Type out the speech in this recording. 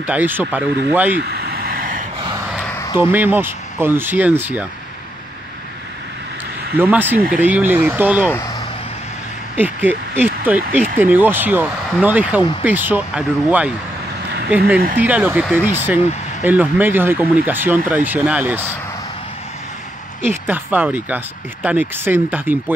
Eso para Uruguay? Tomemos conciencia. Lo más increíble de todo es que este negocio no deja un peso al Uruguay. Es mentira lo que te dicen en los medios de comunicación tradicionales. Estas fábricas están exentas de impuestos.